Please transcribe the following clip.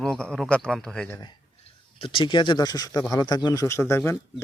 রোগাক্রান্ত হয়ে যাবে। তো ঠিকই আছে দর্শক শ্রোতা, ভালো থাকবেন, সুস্থ থাকবেন।